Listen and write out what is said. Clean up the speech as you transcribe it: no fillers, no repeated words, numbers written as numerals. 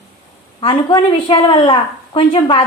అనుకోని విషయాల వల్ల కొంచెం బాధ.